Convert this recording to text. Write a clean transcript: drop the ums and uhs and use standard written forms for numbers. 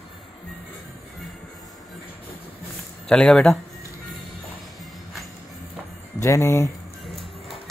चलेगा बेटा? जेनी।